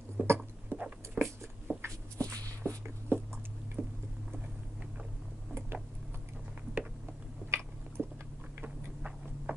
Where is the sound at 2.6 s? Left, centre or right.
Centre.